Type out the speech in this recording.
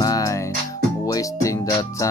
Wasting the time.